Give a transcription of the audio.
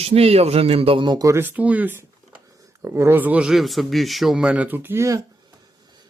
Я вже ним давно користуюсь. Розложив собі, що в мене тут є.